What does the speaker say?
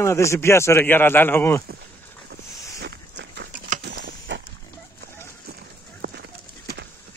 Να δεν σε πιάσω, ρε γέροντα, να πούμε.